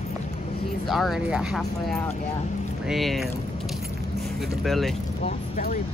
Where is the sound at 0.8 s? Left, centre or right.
Centre.